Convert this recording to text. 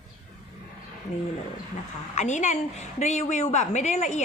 นี่เลยนะคะ อันนี้แนนรีวิวแบบไม่ได้ละเอียด